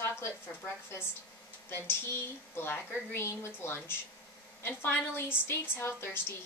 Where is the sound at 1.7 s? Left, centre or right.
Left.